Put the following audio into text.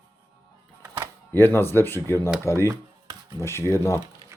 Jedna z lepszych gier na Atari. Właściwie jedna.